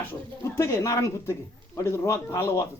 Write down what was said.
আসো। থেকে? নারায়ণপুর থেকে। ওটা রথ ভালো আছে।